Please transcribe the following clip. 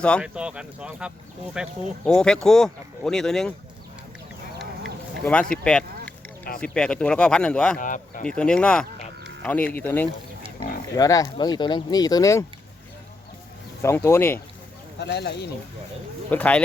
สอง ไปต่อกันสองครับคู่แพ็คคู่ โอ้เพชรคูโอ้นี่ตัวหนึ่งประมาณ18 18กับตัวแล้วก็พันหนึ่งตัว ครับครับ นี่ตัวหนึ่งเนาะ ครับ เอานี่อีกตัวหนึ่งเดี๋ยวนะเบิ่งอีกตัวหนึ่งนี่อีกตัวหนึ่งสองตัวนี่ เท่าไรล่ะอีนี่ เพิ่นขาย